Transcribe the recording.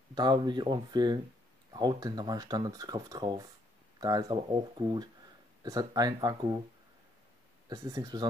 Da würde ich auch empfehlen, haut den normalen Standardkopf drauf. Da ist aber auch gut. Es hat einen Akku. Es ist nichts Besonderes.